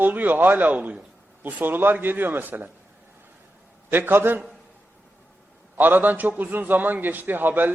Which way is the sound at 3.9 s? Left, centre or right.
Right.